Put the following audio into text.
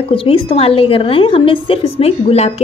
कुछ भी इस्तेमाल नहीं कर रहे हैं। हमने सिर्फ इसमें गुलाब के